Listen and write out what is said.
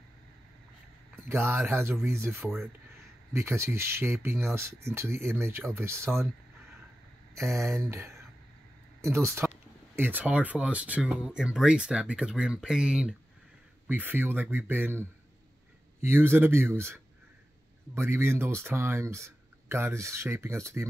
God has a reason for it, because he's shaping us into the image of his son. And in those times, it's hard for us to embrace that because we're in pain. We feel like we've been used and abused. But even in those times, God is shaping us to the